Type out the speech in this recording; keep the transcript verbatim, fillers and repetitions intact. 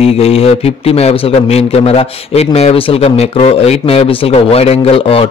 दी गई है। Fifty megapixel का main camera, eight megapixel का macro, eight megapixel का वाइड एंगल और।